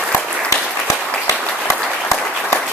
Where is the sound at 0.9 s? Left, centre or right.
Left.